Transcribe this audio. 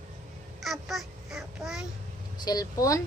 Apa, apa. Cellphone?